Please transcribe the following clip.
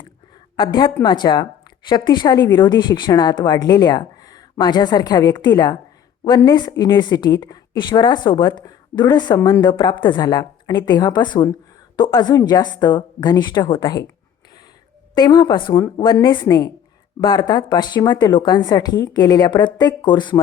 अध्यात्माच्या शक्तिशाली विरोधी शिक्षणात वाढलेल्या माझ्यासारख्या व्यक्तीला वननेस युनिव्हर्सिटीत ईश्वरासोबत दृढ संबंध प्राप्त झाला आणि तेव्हापासून तो अजून जास्त घनिष्ठ होत आहे. तेव्हापासून वननेसने भारतात पाश्चिमात्य लोकांसाठी केलेल्या प्रत्येक कोर्समध्ये.